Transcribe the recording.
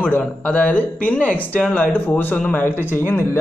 വിടുകയാണ്. അതായത് പിന്നെ എക്സ്റ്റേണൽ ആയിട്ട് ഫോഴ്സ് ഒന്നും ആക്ട് ചെയ്യുന്നില്ല.